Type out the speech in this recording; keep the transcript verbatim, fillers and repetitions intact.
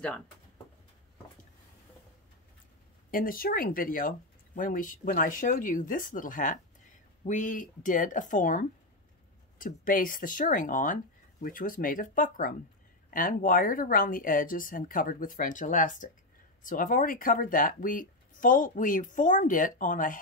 Done. In the shirring video, when we when I showed you this little hat, we did a form to base the shirring on, which was made of buckram and wired around the edges and covered with French elastic. So I've already covered that. We fold, we formed it on a